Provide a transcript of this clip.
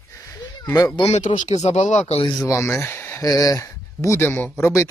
Бо ми трошки забалакались з вами. Будемо робити.